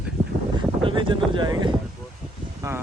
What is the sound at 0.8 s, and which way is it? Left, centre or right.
Speech, centre.